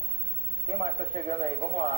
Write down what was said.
Quem mais tá chegando aí? Vamos lá.